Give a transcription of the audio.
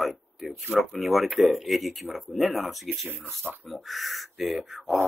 いって木村君に言われて、AD 木村君ね、七不思議チームのスタッフの。で、あ